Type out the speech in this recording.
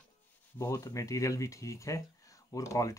बहुत मटेरियल भी ठीक है और क्वालिटी।